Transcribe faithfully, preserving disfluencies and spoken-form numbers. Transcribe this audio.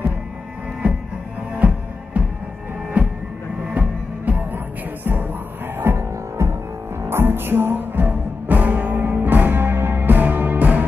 Just a wild creature.